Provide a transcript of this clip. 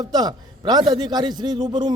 આવતા પ્રાંત અધિકારી શ્રી રૂબરૂ.